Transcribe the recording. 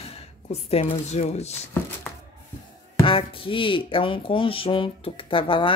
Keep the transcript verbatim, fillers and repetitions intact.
Com os temas de hoje. Aqui é um conjunto que tava lá.